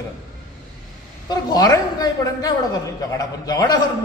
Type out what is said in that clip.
तर घरै उकाइ पऱ्यो भने कहाँबाट गर्ने? झगडा पनि झगडा गर्नु।